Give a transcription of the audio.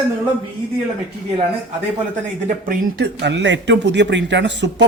നീളം വീതിയുള്ള മെറ്റീരിയലാണ്. അതേപോലെ തന്നെ ഇതിന്റെ പ്രിന്റ് നല്ല ഏറ്റവും പുതിയ പ്രിന്റ് ആണ്. സൂപ്പർ.